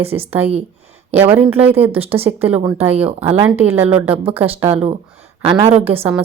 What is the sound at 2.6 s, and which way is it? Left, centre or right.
Speech, right.